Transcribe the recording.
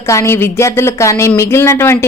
కానీ విద్యార్థులు కానీ మిగిలినటువంటి.